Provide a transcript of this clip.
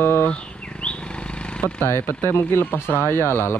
Petai mungkin lepas raya lah.